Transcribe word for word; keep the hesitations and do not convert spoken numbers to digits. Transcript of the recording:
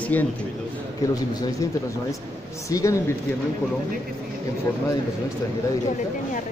Que los inversionistas internacionales sigan invirtiendo en Colombia en forma de inversión extranjera directa.